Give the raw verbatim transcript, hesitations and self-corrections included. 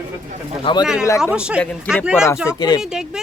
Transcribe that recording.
আমাদের এগুলো একদম অবশ্যই দেখেন ক্রেপ করা আছে, ক্রেপ। দেখবেন।